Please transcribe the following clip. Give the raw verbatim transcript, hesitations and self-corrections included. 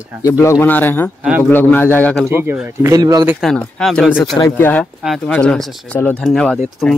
ये ब्लॉग बना रहे हैं, तो ब्लॉग में आ जाएगा कल को। डेली ब्लॉग देखता है ना? हाँ, चैनल सब्सक्राइब किया है? हाँ, तुम्हारा चलो चलो धन्यवाद। ये तो तुम।